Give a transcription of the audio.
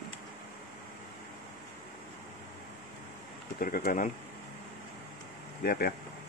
Putar ke kanan. Lihat ya.